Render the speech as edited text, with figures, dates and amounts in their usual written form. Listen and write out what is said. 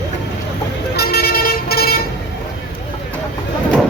(no speech)